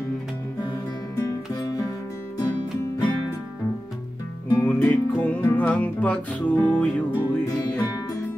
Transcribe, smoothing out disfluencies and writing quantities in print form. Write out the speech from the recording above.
Ngunit kung ang pagsuyo'y